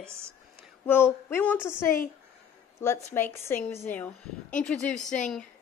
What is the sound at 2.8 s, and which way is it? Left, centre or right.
A woman's voice, centre.